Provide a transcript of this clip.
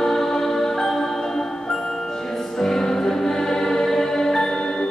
Just killed a man.